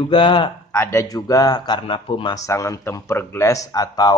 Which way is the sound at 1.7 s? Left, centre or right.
Left.